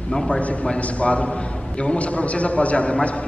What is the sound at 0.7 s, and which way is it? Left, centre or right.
A man's voice, left.